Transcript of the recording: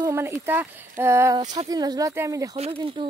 মানে ইটা ছাতি নজ্বলাতে আমি দেখালো, কিন্তু।